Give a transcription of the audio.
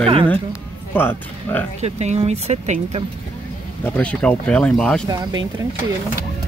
Aí, né? 4, é. Porque tem 1,70. Dá pra esticar o pé lá embaixo? Dá, bem tranquilo.